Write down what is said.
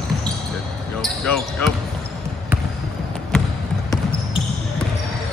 Good. Go, go, go.